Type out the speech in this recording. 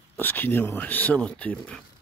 Skinem ovaj selotip.